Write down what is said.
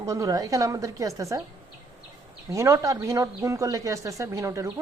বন্ধুরা, এখানে আমাদের কি আসতেছে? ভি নট আর ভি নট গুণ করলে কি আসতেছে? ভি নটের উপর।